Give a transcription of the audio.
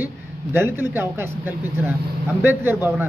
దళితులకి అవకాశం కల్పించిన అంబేద్కర్ భవనాన్ని.